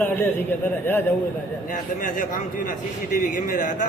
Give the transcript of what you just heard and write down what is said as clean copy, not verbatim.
અડે છે કે તારે જ્યાં જવું હોય ત્યાં જા. ત્યાં તમે જે કામ થયું સીસીટીવી કેમેરા હતા.